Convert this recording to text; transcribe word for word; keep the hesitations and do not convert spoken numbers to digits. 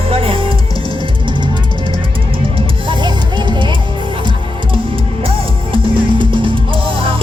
ตัวเนี่ย ประเทศสุรินทร์เด้